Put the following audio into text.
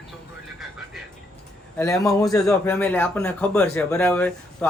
એટલે એમાં હું છે, જો ફેમિલી, આપણને ખબર છે, બરાબર? તો.